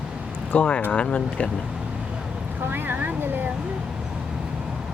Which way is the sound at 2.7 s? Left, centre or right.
Right.